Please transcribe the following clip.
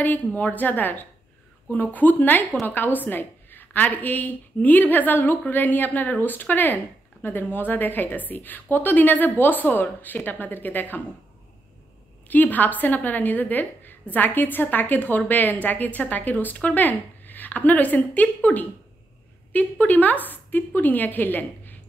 মর্যাদার কোনো খুঁত নাই, কোনো কাউস নাই। আর এই নির্ভেজাল লোকরা নিয়ে আপনারা রোস্ট করেন, আপনাদের মজা দেখাইতেছি। কতদিনে যে বছর সেটা আপনাদেরকে দেখামো। কি ভাবছেন আপনারা নিজেদের? যাকে ইচ্ছা তাকে ধরবেন, যাকে ইচ্ছা তাকে রোস্ট করবেন। আপনারা হইছেন তিতপুটি, তিতপুটি মাছ তিতপুটি নিয়ে খেললেন।